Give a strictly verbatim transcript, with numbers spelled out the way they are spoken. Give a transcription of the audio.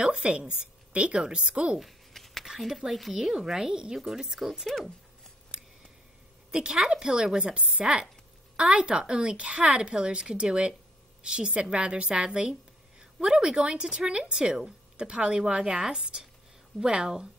Things. They go to school. Kind of like you, right? You go to school too. The caterpillar was upset. I thought only caterpillars could do it, she said rather sadly. What are we going to turn into? The pollywog asked. Well,